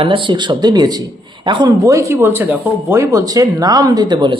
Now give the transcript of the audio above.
-6 অব্দি নিয়েছি। এখন বই কি বলছে দেখো, বই বলছে নাম দিতে বলেছে।